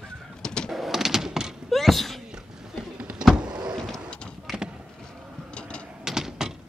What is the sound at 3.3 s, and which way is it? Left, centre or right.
Vehicle, right.